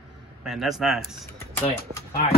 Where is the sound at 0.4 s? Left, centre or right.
Centre.